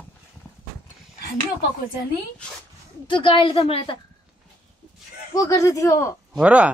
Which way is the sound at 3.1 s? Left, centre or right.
Left.